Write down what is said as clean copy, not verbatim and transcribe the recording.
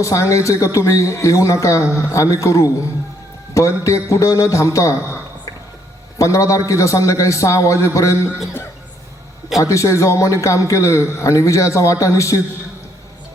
सांगायचे का तुम्ही येऊ नका, आम्ही करू, पण ते कुठं न थांबता 15 तारखेच्या संध्याकाळी 6 वाजेपर्यंत अतिशय जोमाने काम केलं आणि विजयाचा वाटा निश्चित.